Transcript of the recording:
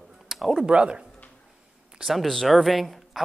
Older brother. Because I'm deserving. I